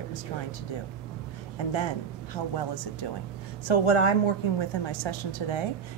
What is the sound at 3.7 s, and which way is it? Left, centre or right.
A woman's voice, left.